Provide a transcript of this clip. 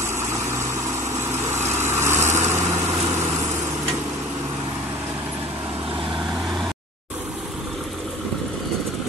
(no speech)